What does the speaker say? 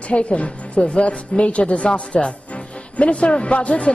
Taken to avert major disaster. Minister of Budget and